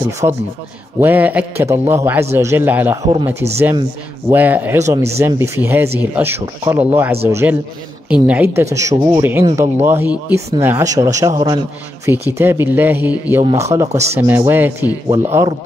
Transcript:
الفضل، وأكد الله عز وجل على حرمة الذنب وعظم الذنب في هذه الأشهر. قال الله عز وجل: إن عدة الشهور عند الله 12 شهرا في كتاب الله يوم خلق السماوات والأرض.